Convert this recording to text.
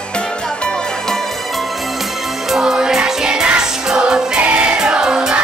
Korak je naš ko pero.